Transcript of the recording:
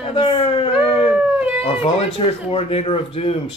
Heather! Woo, our volunteer coordinator of doom.